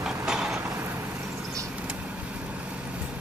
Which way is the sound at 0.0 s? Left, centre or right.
Centre.